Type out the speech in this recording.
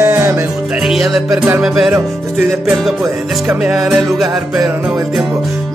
Me gustaría despertarme, pero estoy despierto. Puedes cambiar el lugar, pero no el tiempo.